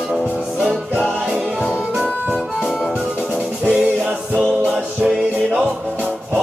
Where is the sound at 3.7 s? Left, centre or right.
Centre.